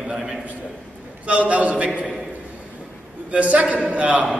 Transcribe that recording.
That I'm interested in. So that was a victory. The second